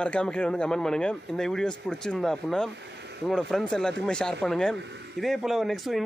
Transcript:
மறக்காம கீழே வந்து கமெண்ட் பண்ணுங்கள். இந்த வீடியோஸ் பிடிச்சிருந்தா அப்படின்னா உங்களோட ஃப்ரெண்ட்ஸ் எல்லாத்துக்குமே ஷேர் பண்ணுங்கள். இதே போல் ஒரு நெக்ஸ்ட்.